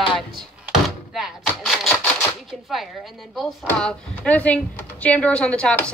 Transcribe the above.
Got that, and then you can fire. And then both, another thing, jam doors on the top.